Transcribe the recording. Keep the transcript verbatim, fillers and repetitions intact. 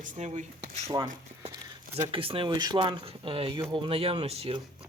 Кисневий шланг. За кисневий шланг, е, його в наявності.